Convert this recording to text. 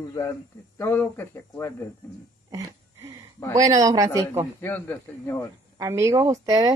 Durante todo que se acuerden de mí. Bueno, don Francisco. La bendición del Señor. Amigos, ustedes.